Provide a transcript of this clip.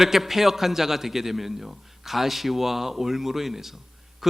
이렇게 패역한 자가 되게 되면요, 가시와 올무로 인해서 그